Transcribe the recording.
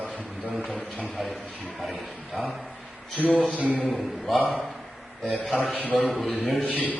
같은 분들은 좀 참석해 주시기 바라겠습니다. 주요 성경 공부가 8월 15일 오전 10시.